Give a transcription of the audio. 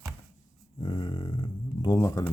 Dolma kalem.